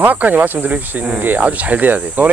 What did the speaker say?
정확하게 말씀드릴 수 있는 게 아주 잘 돼야 돼요.